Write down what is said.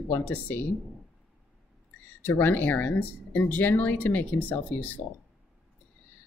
Want to see, to run errands, and generally to make himself useful.